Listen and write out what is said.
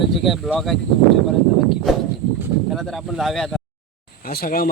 जे काही ब्लॉग आहे ते तुमच्यापर्यंत नक्की पोहोचतील. चला तर आपण जाऊया आता. हा सगळा.